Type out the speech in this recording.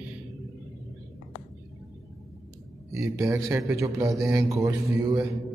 ये back side पे जो प्लाजे हैं गोल्फ व्यू है।